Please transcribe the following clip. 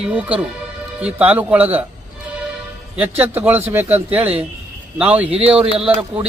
ಯುವಕರು ಈ ತಾಲೂಕೊಳಗೆ ಎಚ್ಚೆತ್ತುಗೊಳಿಸಬೇಕಂತೇಳಿ ನಾವು ಹಿರಿಯವರು ಎಲ್ಲರೂ ಕೂಡಿ.